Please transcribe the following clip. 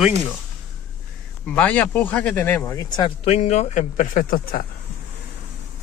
Twingo. Vaya puja que tenemos. Aquí está el Twingo en perfecto estado.